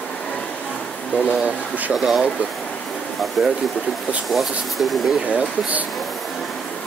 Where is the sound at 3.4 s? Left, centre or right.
Centre.